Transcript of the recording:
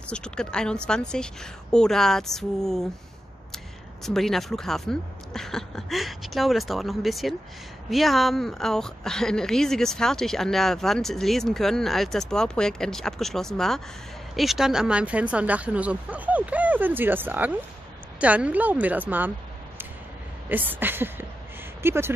Zu Stuttgart 21 oder zum Berliner Flughafen. Ich glaube, das dauert noch ein bisschen. Wir haben auch ein riesiges Fertig an der Wand lesen können, als das Bauprojekt endlich abgeschlossen war. Ich stand an meinem Fenster und dachte nur so, okay, wenn Sie das sagen, dann glauben wir das mal. Es gibt natürlich